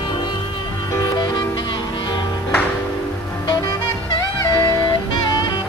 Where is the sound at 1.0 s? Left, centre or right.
Left.